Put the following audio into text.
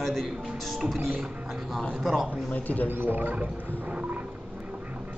Degli stupidi animali, però. Animaletti del luogo.